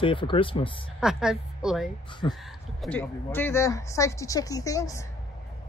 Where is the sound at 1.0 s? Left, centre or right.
Centre.